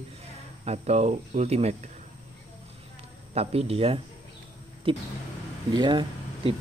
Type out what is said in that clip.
atau Ultimax, tapi dia tipe.